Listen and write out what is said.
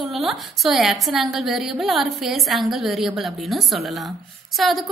சொல்லலாம். So action angle variable or phase angle variable அப்படின்னு சொல்லலாம். ஸோ அதுக்கு.